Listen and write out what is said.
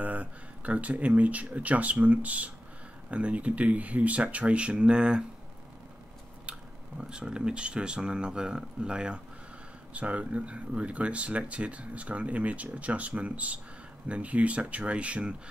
Go to image adjustments, and then you can do hue saturation there. Right, so let me just do this on another layer. So really got it selected. Let's go on image adjustments and then hue saturation.